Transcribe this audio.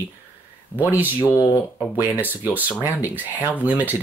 What is your awareness of your surroundings? How limited